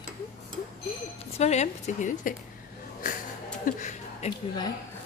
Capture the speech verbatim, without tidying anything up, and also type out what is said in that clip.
It's very empty here, is it? Everywhere.